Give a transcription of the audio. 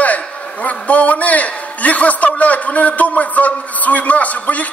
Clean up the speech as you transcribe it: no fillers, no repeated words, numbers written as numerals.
Бо вони їх виставляють, вони не думають за свої наші, бо їх.